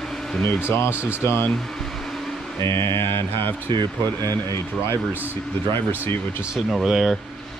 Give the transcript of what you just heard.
The new exhaust is done, and have to put in a driver's seat, the driver's seat, which is sitting over there.